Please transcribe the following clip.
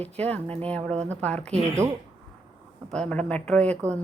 അങ്ങനെ അവിടെ വന്ന് പാർക്ക് ചെയ്തു. അപ്പോൾ നമ്മുടെ മെട്രോയൊക്കെ ഒന്ന്.